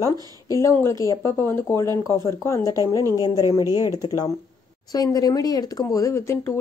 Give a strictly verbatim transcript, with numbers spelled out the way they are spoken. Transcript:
இல்லை உங்களுக்கு எப்பப்போ வந்து gold and cough இருக்கோ அந்த டைமில் நீங்கள் இந்த ரெமெடியை எடுத்துக்கலாம். ஸோ இந்த ரெமெடி எடுத்துக்கும் போது வித்தின் டூ